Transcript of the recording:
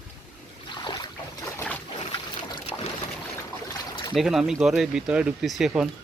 দেখেন আমি ঘরের ভিতরে ঢুকতেছি এখন।